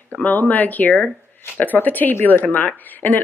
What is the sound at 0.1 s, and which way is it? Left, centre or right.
Speech, left.